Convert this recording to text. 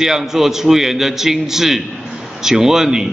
样做粗盐的精制，请问你。